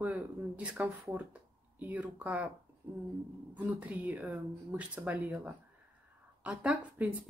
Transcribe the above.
Дискомфорт, и рука внутри мышца болела. А так, в принципе,